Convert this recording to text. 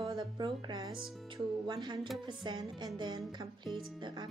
The progress to 100% and then complete the